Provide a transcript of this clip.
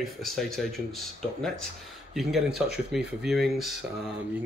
Estateagents.net. You can get in touch with me for viewings. You can